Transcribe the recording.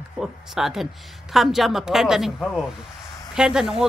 O zaten tam cama perdenin Hava oldu. Perdenin.